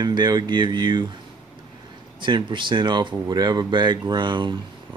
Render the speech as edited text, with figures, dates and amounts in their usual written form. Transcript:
And they'll give you 10% off of whatever background.